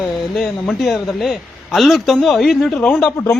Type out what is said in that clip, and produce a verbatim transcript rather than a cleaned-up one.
ಇಲ್ಲಿ ನಮ್ಮ ಮಂಟಿ ಏರಿಯಾದಲ್ಲಿ ಅಲ್ಲಿಗೆ ತಂದು ಐದು litre round up drum.